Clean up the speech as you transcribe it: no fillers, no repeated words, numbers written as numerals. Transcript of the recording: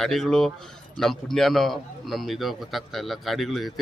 ಗಾಡಿಗಳು ನಮ್ಮ ಪುಣ್ಯನೋ ನಮ್ಮ ಇದೋ ಗೊತ್ತಾಗ್ತಾ ಇಲ್ಲ. ಗಾಡಿಗಳು.